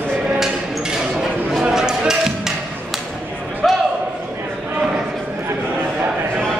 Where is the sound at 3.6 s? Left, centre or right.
Centre.